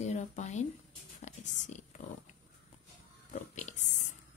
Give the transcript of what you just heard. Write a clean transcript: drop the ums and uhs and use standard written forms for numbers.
0.50 rupees.